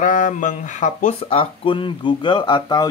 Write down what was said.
Menghapus akun Google atau